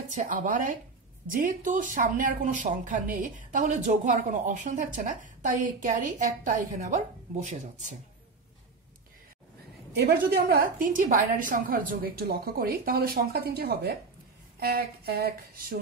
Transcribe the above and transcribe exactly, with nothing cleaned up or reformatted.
আবার এক। যেহেতু সামনে আর কোনো সংখ্যা নেই, তাহলে যোগ হওয়ার কোনো অপশন থাকছে না, তাই এই ক্যারি একটা এখানে আবার বসে যাচ্ছে। এবার যদি আমরা তিনটি বাইনারি সংখ্যার যোগ একটু লক্ষ্য করি, তাহলে সংখ্যা তিনটি হবে এক এক শূন্য।